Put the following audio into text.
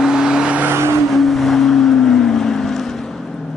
(no speech)